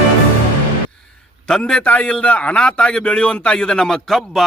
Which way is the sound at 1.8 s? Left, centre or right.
Left.